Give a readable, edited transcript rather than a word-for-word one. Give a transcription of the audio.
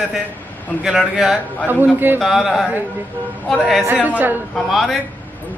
थे, उनके लड़के आए, आज उनका पोता आ रहा है और ऐसे हमारे।